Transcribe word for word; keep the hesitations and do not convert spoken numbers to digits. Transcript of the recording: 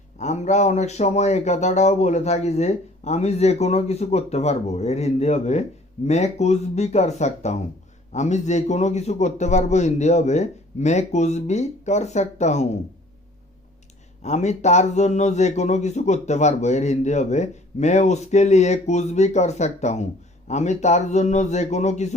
আমরা অনেক সময় এ কথাটাও বলে থাকি যে আমি যে কোনো কিছু করতে পারবো, এর হিন্দি হবে मैं कुछ भी कर सकता हूँ। আমি যে কোনো কিছু করতে পারবো, হিন্দি হবে मैं कुछ भी कर सकता हूँ। আমি তার জন্য যে কোনো কিছু করতে পারবো, এর হিন্দি হবে मैं उसके लिए कुछ भी कर सकता हूँ। আমি তার জন্য যে কোনো কিছু।